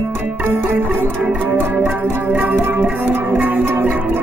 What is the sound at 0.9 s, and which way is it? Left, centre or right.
Music, right.